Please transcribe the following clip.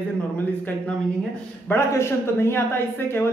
Normally इसका इतना meaning है। बड़ा क्वेश्चन तो नहीं आता इससे, केवल।